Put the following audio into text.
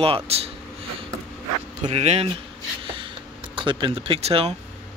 Slot, put it in, clip in the pigtail.